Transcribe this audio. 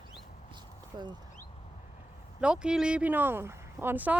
เบิ่ง ดกอีหลีพี่น้อง ออนซ